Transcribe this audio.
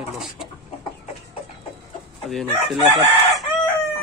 Hermosa. Ahí viene, se le baja.